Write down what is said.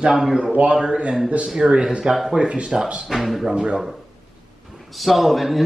Down near the water, and this area has got quite a few stops in the Underground Railroad. Sullivan.